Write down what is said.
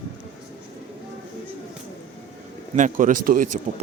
Не користується.